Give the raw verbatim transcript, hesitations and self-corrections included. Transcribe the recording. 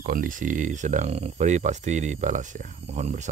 Kondisi sedang free pasti dibalas ya. Mohon bersabar.